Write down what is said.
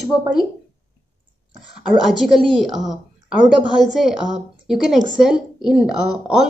পাৰি। আৰু আজিকালি আৰু এটা ভাল যে you can excel in all.